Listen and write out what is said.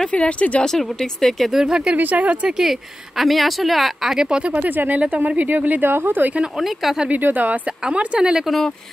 ফিরে আসছি যশোর বুটিক্স থেকে। দুর্ভাগ্যের বিষয় হচ্ছে কি, আমি আসলে আগে পথে পথে চ্যানেলে তো আমার ভিডিওগুলি দেওয়া হতো, এখানে অনেক কাঁথার ভিডিও দেওয়া আছে। আমার চ্যানেলে কোনো